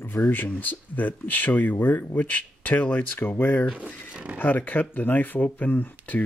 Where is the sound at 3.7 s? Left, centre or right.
Right.